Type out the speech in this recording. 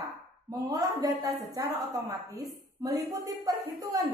Mengolah data secara otomatis meliputi perhitungan.